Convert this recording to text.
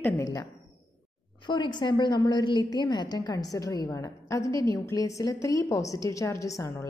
കിട്ടുന്നില്ല. For example, നമ്മളൊരു lithium atom consider ചെയ്യുവാണ്. അതിന്റെ ന്യൂക്ലിയസിൽ 3 പോസിറ്റീവ് ചാർജസ് ആണുള്ളത്.